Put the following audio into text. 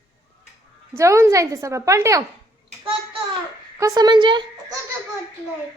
जळून जाईल ते सगळं. पलट्याव. कसं म्हणजे?